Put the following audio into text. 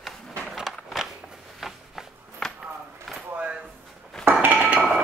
Because.